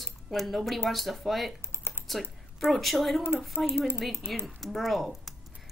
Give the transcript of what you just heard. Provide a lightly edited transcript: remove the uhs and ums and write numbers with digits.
When nobody wants to fight, it's like, bro, chill, I don't want to fight you, and they, you, bro.